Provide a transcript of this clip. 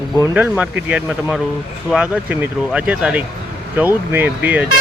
Gondal market યાર્ડમાં તમારું સ્વાગત છે મિત્રો. આજે તારીખ 14 મે 2000.